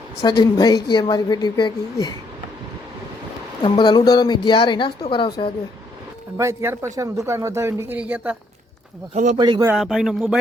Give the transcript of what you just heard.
સચિનભાઈ કે મારી પેટી પેકી કે. આમ બધા લૂડો રમી, ત્યારે નાસ્તો કરાવશે આજે. અને ભાઈ, ત્યાર પછી આમ દુકાન વધાવી નીકળી ગયા હતા. ખબર પડી કે ભાઈ, આ ભાઈનો મોબાઈલ.